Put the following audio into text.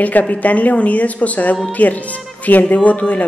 El capitán Leonidas Posada Gutiérrez, fiel devoto de la